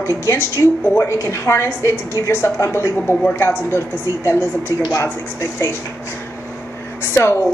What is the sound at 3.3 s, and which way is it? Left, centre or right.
A woman's voice, left.